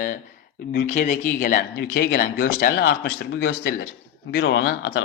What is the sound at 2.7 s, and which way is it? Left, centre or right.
Speech, left.